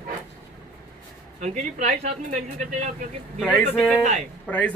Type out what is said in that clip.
अंकित जी price साथ में mention करते जाओ क्योंकि व्यूअर को दिक्कत ना आए। प्राइस।